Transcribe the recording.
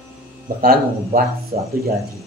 Bakalan mengubah suatu jalan cerita.